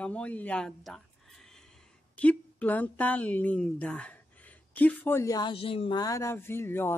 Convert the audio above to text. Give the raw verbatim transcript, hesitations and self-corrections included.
Dá uma olhada. Que planta linda! Que folhagem maravilhosa!